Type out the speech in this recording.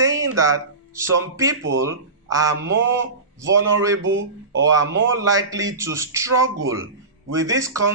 Saying that some people are more vulnerable or are more likely to struggle with this.